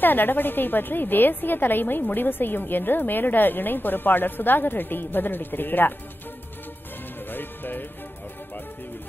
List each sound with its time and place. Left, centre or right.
0.0 s a woman's voice: left
7.2 s music: left